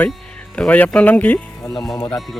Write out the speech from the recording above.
তো ভাই আপনার নাম কি? আমার নাম মোহাম্মদ আতিক।